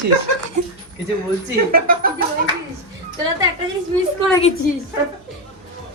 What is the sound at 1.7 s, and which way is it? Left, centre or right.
Speech, right.